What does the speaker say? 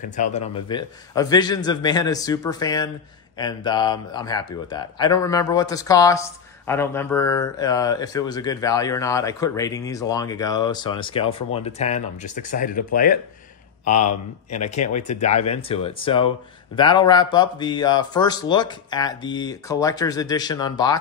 Can tell that I'm a Visions of Mana super fan, and I'm happy with that. I don't remember what this cost. I don't remember if it was a good value or not. I quit rating these long ago, so on a scale from 1 to 10, I'm just excited to play it. And I can't wait to dive into it. So that'll wrap up the first look at the Collector's Edition unboxing.